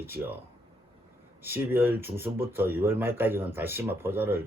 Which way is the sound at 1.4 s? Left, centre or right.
Centre.